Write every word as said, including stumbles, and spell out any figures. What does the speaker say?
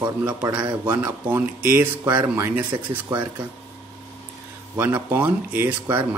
Formula पढ़ा है one upon a square minus x square का, one upon a square.